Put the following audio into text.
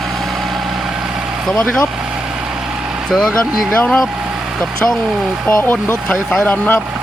สวัสดีครับ เจอกันอีกแล้วนะครับ กับช่องปออ้นรถไถสายดันนะครับ